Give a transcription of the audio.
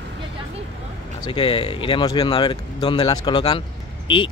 Así que iremos viendo a ver dónde las colocan y